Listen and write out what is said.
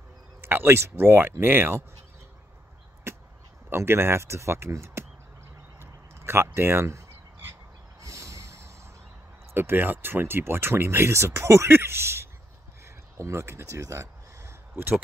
At least right now, I'm going to have to fucking cut down about 20 by 20 meters of bush. I'm not going to do that. We're talking.